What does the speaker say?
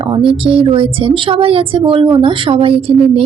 অনেকেই রয়েছেন, সবাই আছে বলবো না, সবাই এখানে নেই।